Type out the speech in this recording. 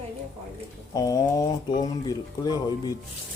เรียกหอยบิด อ๋อ ตัวมันบิดก็เรียกหอยบิด